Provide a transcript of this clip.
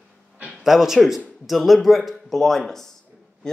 They will choose deliberate blindness.